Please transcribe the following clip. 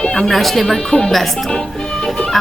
আমরা আসলে এবার খুব ব্যস্ত।